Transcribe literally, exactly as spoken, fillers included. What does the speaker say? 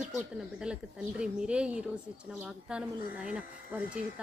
పోతున్న బిడ్డలకు తండ్రి, మీరే ఈ రోజు ఇచ్చిన వాగ్దానములు నాయన వారి జీవితాలు.